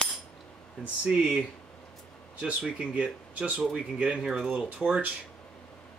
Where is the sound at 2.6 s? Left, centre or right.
Right.